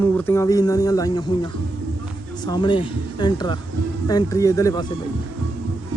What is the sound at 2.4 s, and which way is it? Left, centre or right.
Speech, centre.